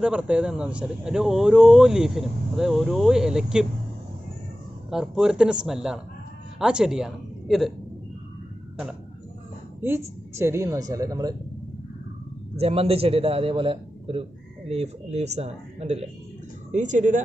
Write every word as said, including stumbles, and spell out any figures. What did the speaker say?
പ്രത്യേകത എന്താണെന്ന് വെച്ചാൽ അതിന്റെ ഓരോ ലീഫിനും, അതായത് ഓരോ ഇലയ്ക്കും കർപ്പൂരത്തിന്റെ സ്മെല്ലാണ്. ആ ചെടിയാണ് ഇത്. കണ്ടോ, ഈ ചെടി എന്ന് വെച്ചാൽ നമ്മൾ ജമന്തി ചെടിയുടെ അതേപോലെ ഒരു ലീഫ് ലീവ്സാണ്, കണ്ടില്ലേ ഈ ചെടിയുടെ.